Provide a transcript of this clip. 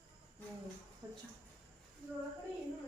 ಹಚ್ಚು. ಇದ್ರೊಳಗಡೆ ಏನು?